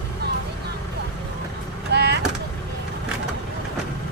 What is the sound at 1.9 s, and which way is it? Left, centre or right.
Vehicle, right.